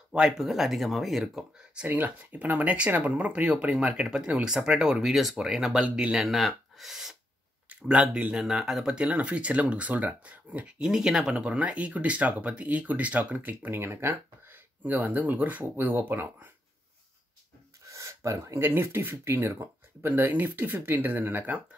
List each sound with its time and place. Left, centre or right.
0.4 s speech: centre
1.9 s speech: right
6.2 s speech: centre
10.8 s speech: centre; by 16.4 s right
17.8 s a sound: right
18.7 s speech: right